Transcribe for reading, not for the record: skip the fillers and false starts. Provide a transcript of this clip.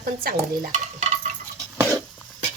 पण चांगली लागते.